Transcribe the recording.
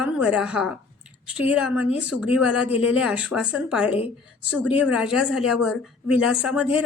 वराहा. श्रीरामांनी सुग्रीवाला दिलेले आश्वासन पाळले. सुग्रीव राजा झाल्यावर विलासामध्ये.